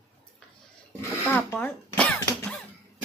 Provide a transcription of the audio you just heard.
आता आपण.